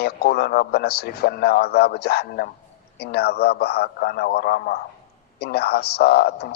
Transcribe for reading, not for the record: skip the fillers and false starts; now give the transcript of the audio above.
യഖൂലൂന റബ്ബന അസ്രിഫ് അന്നാ അദാബ ജഹന്നം ഇന്ന അദാബഹാ കാന ഗറാമ ഇന്നഹാ സാഅത്.